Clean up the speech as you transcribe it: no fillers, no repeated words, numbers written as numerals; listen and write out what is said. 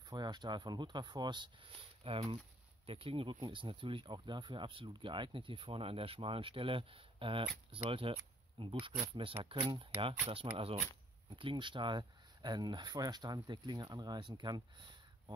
Feuerstahl von Hultrafors. Der Klingenrücken ist natürlich auch dafür absolut geeignet. Hier vorne an der schmalen Stelle sollte ein Bushcraft-Messer können, ja, dass man also einen Klingenstahl, einen Feuerstahl mit der Klinge anreißen kann.